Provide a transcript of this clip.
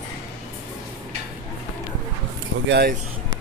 So guys,